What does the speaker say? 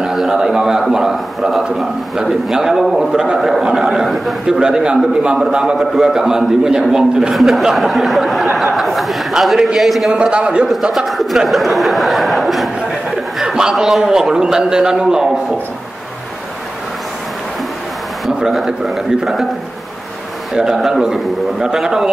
Nah, tak imam aku malah ora tak dongan. Lagi ngel-ngel wong berangkat ya mana ada. Itu berarti nganggep imam pertama kedua gak mandi ngenyek wong. Akhirnya kiai sing imam pertama yo Gus cocok berangkat. Mangkel wong lu enten-entenan lha opo. Nah, berangkat ya berangkat, ya berangkat. Ya kadang-kadang lagi buron, kadang-kadang.